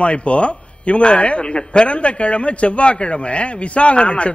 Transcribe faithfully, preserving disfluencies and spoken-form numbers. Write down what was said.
இப்போ இவங்க பிறந்த கிழமை செவ்வாய்க்கிழமை, விசாக நட்சத்திரம்.